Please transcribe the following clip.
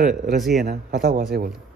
रस्सी है ना, हटाओ वहाँ से बोलते।